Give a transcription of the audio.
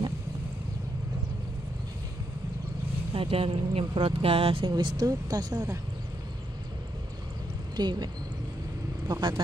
Kadar nyemprot ka sing wis tutas ora. Priwe? Pokatan.